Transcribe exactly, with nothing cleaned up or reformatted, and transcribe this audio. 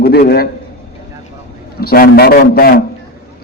ಮುಗಿದಿದೆ. ಸೊ ಮಾಡುವಂತ.